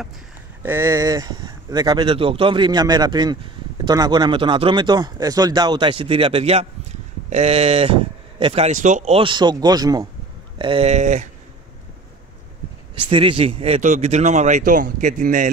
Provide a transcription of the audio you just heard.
15 του Οκτώβρη, μια μέρα πριν τον αγώνα με τον Ατρόμητο. Sold out τα εισιτήρια, παιδιά. Ευχαριστώ όσο κόσμο στηρίζει το κιτρινόμαυρο αητό και την.